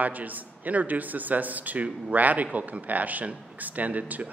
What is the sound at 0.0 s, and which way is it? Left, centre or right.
A man's voice, right.